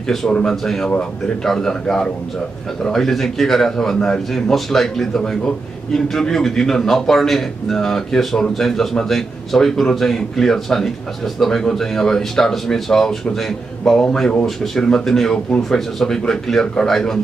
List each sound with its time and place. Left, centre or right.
0.3 s speech: left
1.4 s a man's voice: centre